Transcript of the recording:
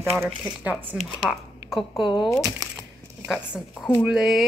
Daughter picked out some hot cocoa. I've got some Kool-Aid.